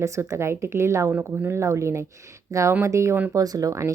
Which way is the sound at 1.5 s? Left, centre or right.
Right.